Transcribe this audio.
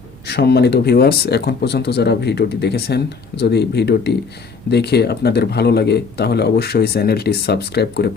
সম্মানিত ভিউয়ার্স, এখন পর্যন্ত যারা ভিডিওটি দেখেছেন, যদি ভিডিওটি দেখে আপনাদের ভালো লাগে তাহলে অবশ্যই চ্যানেলটি সাবস্ক্রাইব করে।